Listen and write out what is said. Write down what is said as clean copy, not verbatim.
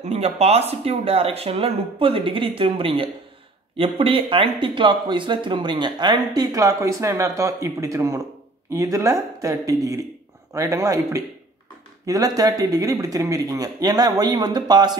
நீங்கள் பாசிட்டிவ் டைரக்ஷனில் 30 டிகிரி திரும்புறீங்க. எப்படி? ஆன்டி கிளாக் வைஸில் திரும்புறீங்க. ஆன்டி கிளாக் வைஸ்னால் என்ன அர்த்தம்? இப்படி திரும்பணும். இதில் 30 டிகிரி, ரைட்டுங்களா? இப்படி இதில் 30 டிகிரி இப்படி திரும்பி இருக்கீங்க. ஏன்னா ஒய் வந்து பாசிட்டிவ்.